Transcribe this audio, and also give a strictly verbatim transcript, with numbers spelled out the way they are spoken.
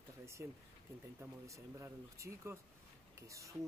Recién que intentamos de sembrar en los chicos, que su